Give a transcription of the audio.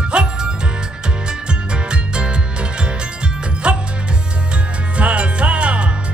はっはっ、さあさあ。